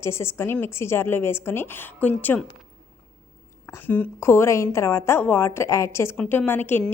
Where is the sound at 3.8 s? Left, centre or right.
Left.